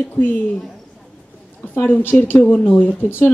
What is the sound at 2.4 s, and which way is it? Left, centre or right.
Speech, left.